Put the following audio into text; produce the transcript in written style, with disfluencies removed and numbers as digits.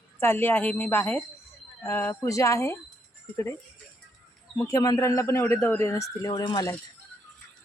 चालली आहे मी बाहेर. पूजा आहे तिकडे. मुख्यमंत्र्यांना पण एवढे दौरे नसतील एवढे मला आहेत.